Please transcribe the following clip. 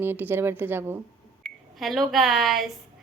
নিয়ে টিচারের বাড়িতে যাব। Hello guys.